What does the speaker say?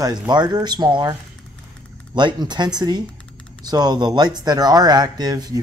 Size larger, smaller, light intensity. So the lights that are active, you